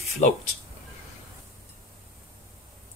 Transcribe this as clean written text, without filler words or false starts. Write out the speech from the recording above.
Float.